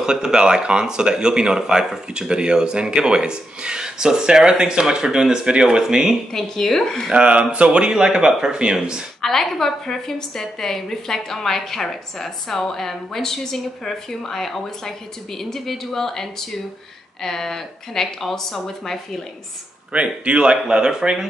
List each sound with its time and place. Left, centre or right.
0.0 s speech: centre
6.3 s a woman's voice: centre
7.1 s speech: right
9.2 s a woman's voice: centre
19.9 s speech: right